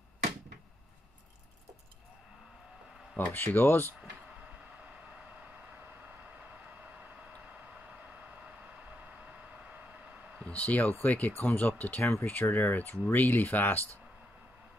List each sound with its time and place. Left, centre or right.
3.2 s speech: left
10.4 s speech: centre
12.0 s speech: left